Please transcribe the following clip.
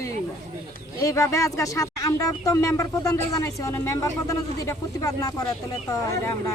এইভাবে আজকে আমরা তো মেম্বার প্রধানরা জানাইছি, মানে মেম্বার প্রধান যদি এটা প্রতিবাদ না করে তাহলে তো এটা আমরা।